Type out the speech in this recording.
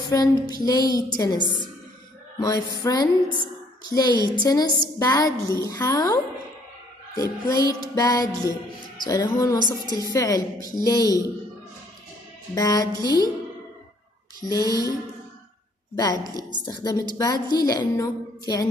Friend play tennis. My friends play tennis badly. How? They play it badly. So أنا هون وصفت الفعل play badly، play badly. استخدمت badly لأنه في عندي.